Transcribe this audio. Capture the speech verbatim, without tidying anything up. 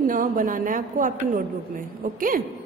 न बनाना है आपको आपकी नोटबुक में। ओके।